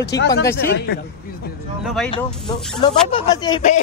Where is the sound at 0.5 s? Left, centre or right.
Left.